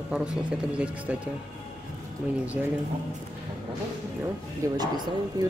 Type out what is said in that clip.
Пару салфеток взять, кстати. Мы не взяли. Ну, девочки сами пьют.